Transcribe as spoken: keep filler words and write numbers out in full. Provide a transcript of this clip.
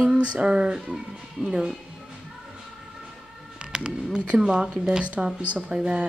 Things are, you know, you can lock your desktop and stuff like that.